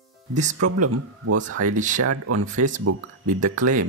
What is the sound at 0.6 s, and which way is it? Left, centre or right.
Speech, right.